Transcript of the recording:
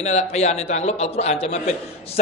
นั่นแหละพยานในทางลบอัลกุรอานจะมาเป็น